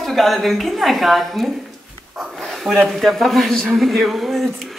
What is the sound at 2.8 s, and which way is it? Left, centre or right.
Speech, centre.